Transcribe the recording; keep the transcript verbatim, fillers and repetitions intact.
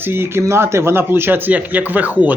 Цієї кімнати, вона, виходить, як, як виход.